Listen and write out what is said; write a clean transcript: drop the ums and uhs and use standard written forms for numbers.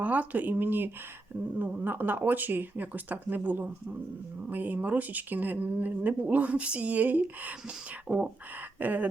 Багато, і мені, ну, на очі якось так не було моєї Марусічки, не було всієї. О.